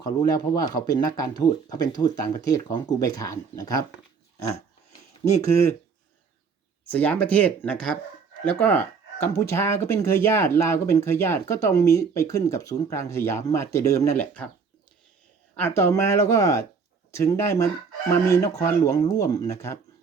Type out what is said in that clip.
เขารู้แล้วเพราะว่าเขาเป็นนักการทูตเขาเป็นทูตต่างประเทศของกูไบคานนะครับ นี่คือ สยามประเทศนะครับ แล้วก็กัมพูชาก็เป็นเครือญาติลาวก็เป็นเครือญาติก็ต้องมีไปขึ้นกับศูนย์กลางสยามมาแต่เดิมนั่นแหละครับ ต่อมาเราก็ถึงได้มามีนครหลวงร่วมนะครับ